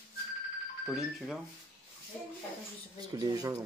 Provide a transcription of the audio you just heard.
Pauline, tu viens? Attends, je Parce que les gens ils ont